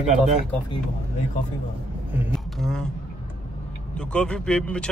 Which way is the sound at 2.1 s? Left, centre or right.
Centre.